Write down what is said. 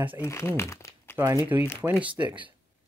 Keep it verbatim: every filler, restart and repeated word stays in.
That's eighteen. So I need to eat twenty sticks.